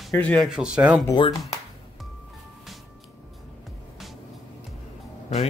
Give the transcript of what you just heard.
Here's the actual soundboard. Right?